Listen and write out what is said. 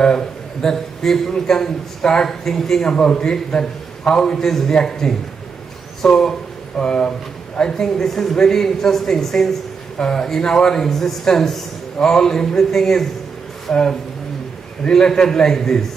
That people can start thinking about it, that how it is reacting. So I think this is very interesting, since in our existence everything is related like this.